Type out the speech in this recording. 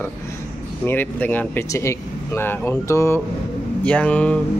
Mirip dengan PCX. Nah, untuk yang